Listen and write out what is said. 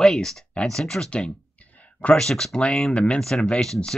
Waste. That's interesting. Crush explained the Mintz Innovation